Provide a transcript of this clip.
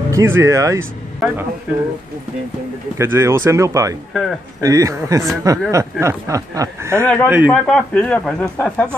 R$ 15. Quer dizer, você é meu pai. É negócio de pai pra filha, pai.